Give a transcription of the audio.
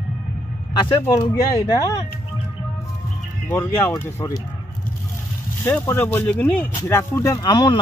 ଆର୍ ସେ ବରଗିଆ, ଏଇଟା ବରଗିଆ ଅଛେ, ସରି। ସେ ପରେ ବୋଲଛେ କିନି ହୀରାକୁଦ ଡ୍ୟାମ୍ ଆମର୍।